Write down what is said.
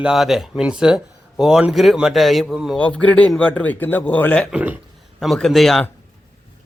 ഇല്ലാതെ, means on grid, മറ്റേ off grid inverter വെക്കുന്ന പോലെ നമുക്ക് എന്ത് ചെയ്യാം?